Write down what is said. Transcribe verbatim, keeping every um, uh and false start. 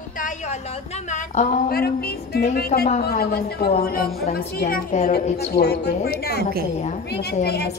Tayo allowed naman. Um, Pero please be may reminded po na once na kamahalan po ang mahulog or masira, entrance dyan, pero it's worth it. Okay. Masaya, masayang masaya.